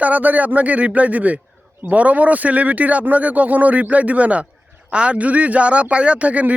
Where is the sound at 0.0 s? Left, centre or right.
Right.